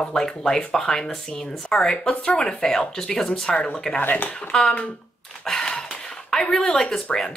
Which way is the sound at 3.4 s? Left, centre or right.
Left.